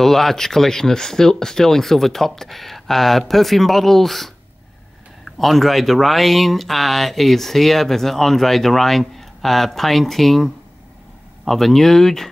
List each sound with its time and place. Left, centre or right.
0.0 s speech: centre